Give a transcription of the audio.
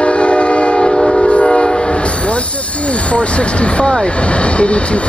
115, 465, 82.